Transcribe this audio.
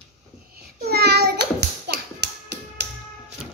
わお、できた。